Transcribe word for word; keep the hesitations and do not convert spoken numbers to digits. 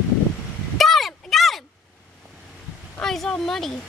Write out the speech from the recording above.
Got him! I got him! Oh, he's all muddy.